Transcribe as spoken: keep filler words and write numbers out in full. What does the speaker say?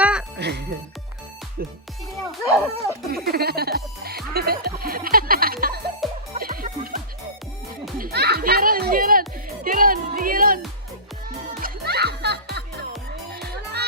Jiron, Jiron, Jiron, Jiron.